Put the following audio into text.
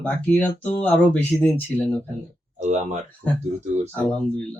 বাকিরা তো আরো বেশি দিন ছিলেন ওখানে। আল্লাহ আমার খুব দ্রুত করছে। আলহামদুলিল্লাহ।